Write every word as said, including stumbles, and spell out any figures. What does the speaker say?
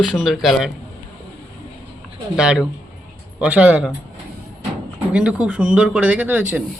সুন্দর কালার, দারুণ, অসাধারণ। কিন্তু খুব সুন্দর করে দেখতে পেয়েছেন।